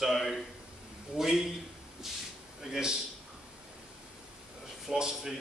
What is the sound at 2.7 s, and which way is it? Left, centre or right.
Speech, centre.